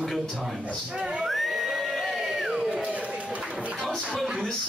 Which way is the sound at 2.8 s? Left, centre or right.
Right.